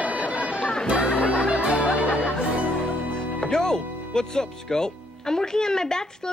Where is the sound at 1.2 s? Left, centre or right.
Left.